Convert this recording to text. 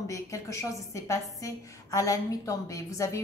Quelque chose s'est passé à la nuit tombée. Vous avez